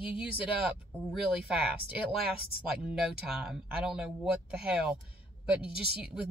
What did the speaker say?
You use it up really fast. It lasts like no time. I don't know what the hell, but you just, with